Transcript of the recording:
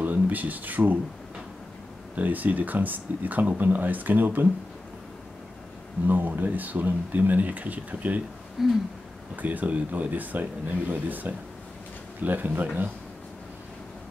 Which is true. There you see, they can't, you can't open the eyes. Can you open? No, that is swollen. Do you manage to catch it, capture it? Mm. Okay, so we look at this side and then we look at this side. Left and right, huh?